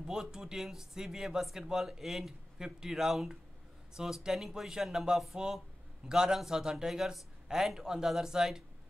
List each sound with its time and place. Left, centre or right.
0.0 s speech: centre